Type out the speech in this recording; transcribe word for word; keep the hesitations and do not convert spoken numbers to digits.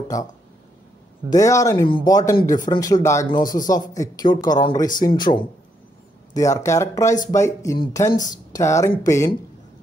They are an important differential diagnosis of acute coronary syndrome. They are characterized by intense tearing pain.